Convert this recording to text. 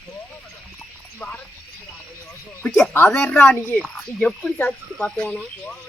குச்சி அதர்றா நீ எப்படி சாச்சிட்டு பார்த்தேனா?